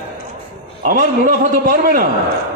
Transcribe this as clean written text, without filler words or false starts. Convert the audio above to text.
আমার মুনাফা তো বাড়বে না।